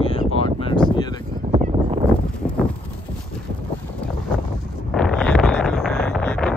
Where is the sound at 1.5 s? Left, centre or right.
Right.